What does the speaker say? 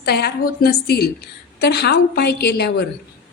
तयार होत नसतील तर हा उपाय केल्यावर.